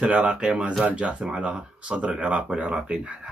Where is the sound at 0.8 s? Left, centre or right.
Right.